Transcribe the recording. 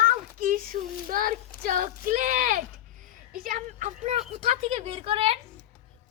কি সুন্দর চকলেট! এটা আপনারা কোথা থেকে বের করেন?